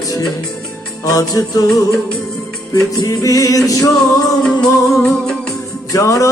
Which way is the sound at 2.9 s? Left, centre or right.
Left.